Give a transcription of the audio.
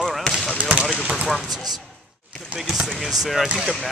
All around, I thought we had a lot of good performances. The biggest thing is there, I think the